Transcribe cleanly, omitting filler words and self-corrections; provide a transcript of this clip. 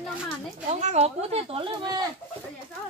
Ua nqa kom kub thiaj tuav lwj mas.